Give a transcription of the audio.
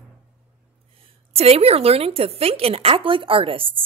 Today we are learning to think and act like artists.